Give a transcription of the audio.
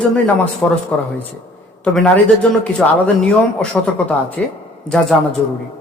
জন্যই নামাজ ফরজ করা হয়েছে। তবে নারীদের জন্য কিছু আলাদা নিয়ম ও সতর্কতা আছে যা জানা জরুরি।